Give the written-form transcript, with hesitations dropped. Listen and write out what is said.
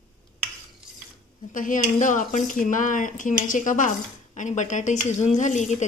आता हे अंड आपण खिम्याचे कबाब आणि बटाटे शिजून झाली की.